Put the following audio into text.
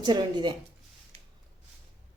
வச்சிட வேண்டியதே.